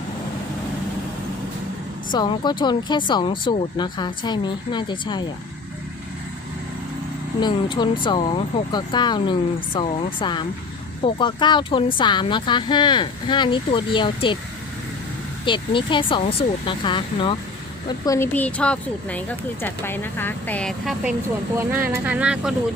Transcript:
สองก็ชนแค่สองสูตรนะคะ ใช่ไหมน่าจะใช่อ่ะ หนึ่งชนสองหกกับเก้าหนึ่งสองสามหกกับเก้าชนสามนะคะห้าห้านี้ตัวเดียวเจ็ด เจ็ดนี้แค่สองสูตรนะคะเนาะเพื่อนๆที่พี่ชอบสูตรไหนก็คือจัดไปนะคะ แต่ถ้าเป็นส่วนตัวหน้านะคะ หน้าก็ดู